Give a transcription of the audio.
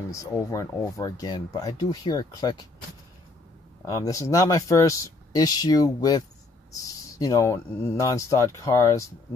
Over and over again, but I do hear a click. This is not my first issue with, you know, non-start cars.